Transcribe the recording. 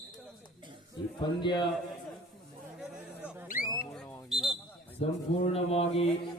ಈ ಪಂದ್ಯ ಸಂಪೂರ್ಣವಾಗಿ.